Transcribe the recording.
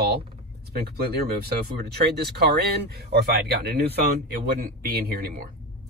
It's been completely removed. So if we were to trade this car in, or if I had gotten a new phone, it wouldn't be in here anymore.